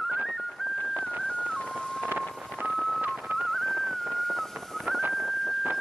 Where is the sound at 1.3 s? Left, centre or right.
Left.